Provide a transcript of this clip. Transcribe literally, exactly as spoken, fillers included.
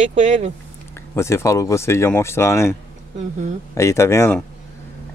Com ele. Você falou que você ia mostrar, né? Uhum. Aí, tá vendo?